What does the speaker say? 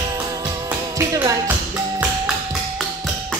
To the right.